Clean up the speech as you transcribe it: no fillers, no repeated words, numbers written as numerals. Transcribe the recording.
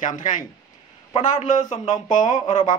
ចាំថ្ងៃ។ ផ្ដោតលើសំណូមពររបស់